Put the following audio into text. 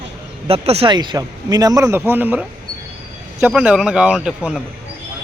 Dattasai shop. మీ number ఉందా? Phone number చెప్పండి, ఎవరైనా కావాలంటే ఫోన్ నెంబర్.